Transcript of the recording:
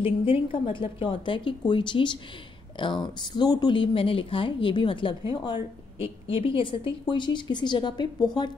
Lingering का मतलब क्या होता है कि कोई चीज़ slow to leave मैंने लिखा है, ये भी मतलब है। और एक ये भी कह सकते हैं कि कोई चीज़ किसी जगह पे बहुत